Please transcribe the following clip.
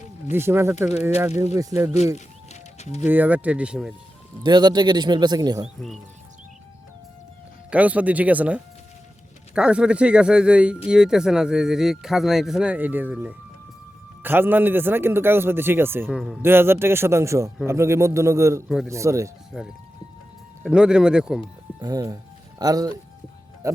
Decimal তো একদিন বেচলে 2000 টাকা ডিসিমেল। 2000 টাকা ডিসমিল বেচা কিনি হয়। কাগজপাতি ঠিক আছে না? কাগজপাতি ঠিক আছে, যে ই হইতেছে না, যে খাজনা হইতেছে না, এইটার জন্য। খাজনা নিতেছে না, কিন্তু কাগজপাতি ঠিক আছে। 2000 টাকা শতাংশ আপনাকে মধ্যনগর সরে। সরি, নদীর মধ্যে কম। হ্যাঁ, আর।